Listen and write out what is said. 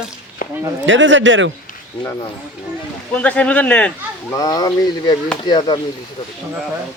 দে দে sir. না না। 50 টাকা নেন। না, মিলবে, মিলতে মিলিছে।